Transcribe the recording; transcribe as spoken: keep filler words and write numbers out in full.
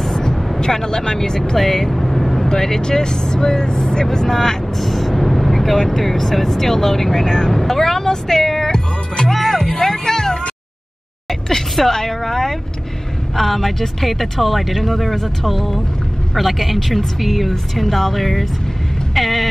Trying to let my music play, but it just was, it was not going through, so it's still loading right now. We're almost there. Whoa, there it goes. So I arrived. Um, I just paid the toll. I didn't know there was a toll or like an entrance fee. It was ten dollars. And